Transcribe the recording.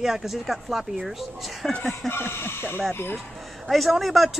Yeah, because he's got floppy ears. He's got lab ears. He's only about 2.